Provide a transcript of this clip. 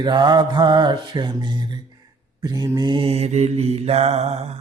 রাধা শ্যামের প্রেমের লীলা।